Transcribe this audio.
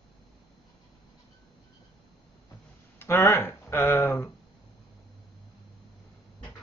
All right.